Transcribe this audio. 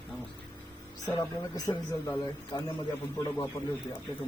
नमस्ते. Sir, आपल्याला कसं result आलाय? कांद्यामध्ये आपण प्रोडक्ट वापरले होते आपल्या.